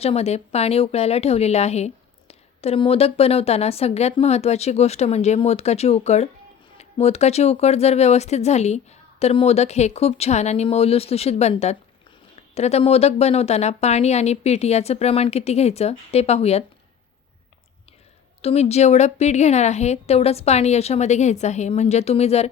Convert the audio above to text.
याच्यामध्ये पाणी उकळायला ठेवलेलं आहे. तर मोदक बनवताना सगळ्यात महत्त्वाची गोष्ट म्हणजे मोदकाची उकड. मोदकाची उकड जर व्यवस्थित झाली तर मोदक हे खूप छान आणि मऊ लुसलुशीत बनतात. तर आता मोदक बनवताना पाणी आणि पीठ याचं प्रमाण किती घ्यायचं ते पाहूयात. तुम्ही जेवढं पीठ घेणार आहे तेवढंच पाणी याच्यामध्ये घ्यायचं आहे. म्हणजे तुम्ही जर